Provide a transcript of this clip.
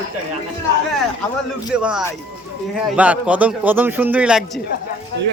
আমার লুক দে ভাই। বাহ, কদম কদম সুন্দরী লাগছে।